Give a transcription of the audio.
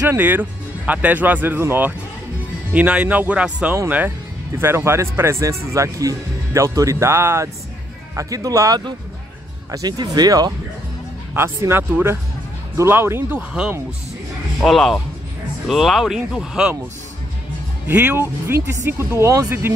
Janeiro até Juazeiro do Norte. E na inauguração, né, tiveram várias presenças aqui de autoridades. Aqui do lado a gente vê, ó, a assinatura do Laurindo Ramos. Ó lá, ó, Laurindo Ramos. Rio, 25/11 de